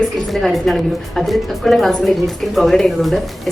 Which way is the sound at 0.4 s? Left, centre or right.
Centre.